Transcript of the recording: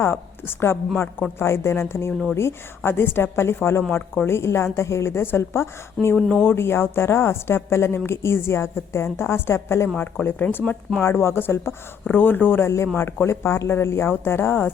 Scrub ಮಾಡ್ಕೊಳ್ತಾ ಇದ್ದೇನೆ ಅಂತ ನೀವು ನೋಡಿ, ಅದೇ ಸ್ಟೆಪ್ಪಲ್ಲಿ ಫಾಲೋ ಮಾಡ್ಕೊಳ್ಳಿ. ಇಲ್ಲ ಅಂತ ಹೇಳಿದರೆ ಸ್ವಲ್ಪ ನೀವು ನೋಡಿ ಯಾವ ಥರ ಸ್ಟೆಪ್ಪೆಲ್ಲ ನಿಮಗೆ ಈಸಿ ಆಗುತ್ತೆ ಅಂತ ಆ ಸ್ಟೆಪ್ಪಲ್ಲೇ ಮಾಡ್ಕೊಳ್ಳಿ ಫ್ರೆಂಡ್ಸ್. ಮತ್ತು ಮಾಡುವಾಗ ಸ್ವಲ್ಪ ರೋಲಲ್ಲೇ ಮಾಡ್ಕೊಳ್ಳಿ. ಪಾರ್ಲರಲ್ಲಿ ಯಾವ ಥರ.